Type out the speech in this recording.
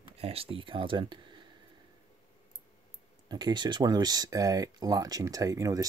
SD card in. Okay, so it's one of those latching type, you know, the